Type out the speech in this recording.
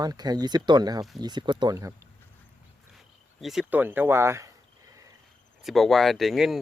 มาณแค่20ต้นนะครับ20กว่าต้นครับ20ต้นแต่ว่า สิบอกว่าได้เงิน